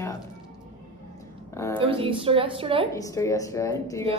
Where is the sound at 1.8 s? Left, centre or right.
Centre.